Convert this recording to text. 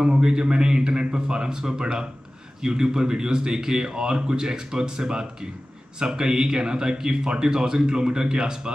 हो गई जब मैंने इंटरनेट पर फारम्स पर पढ़ा, यूट्यूब पर वीडियोस देखे और कुछ एक्सपर्ट्स से बात की। सबका यही कहना था कि 40,000 किलोमीटर के आसपास।